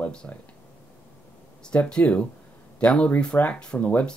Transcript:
Website. Step 2, download Refrakt from the website.